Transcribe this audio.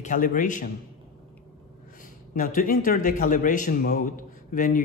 Calibration. Now to enter the calibration mode, when you